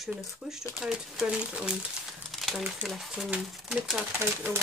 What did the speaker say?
Schönes Frühstück halt gönnt und dann vielleicht zum Mittag halt irgendwas.